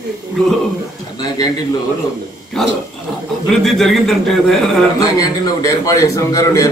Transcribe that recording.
ఇప్పుడు అన్నా క్యాంటీన్లో కాదు, అభివృద్ధి జరిగిందంటే అన్నా క్యాంటీన్లో ఒకటి ఏర్పాటు చేసాం గారు.